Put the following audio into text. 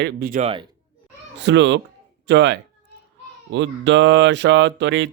বিজয়। শ্লোক 6। উদ্দশতরিত।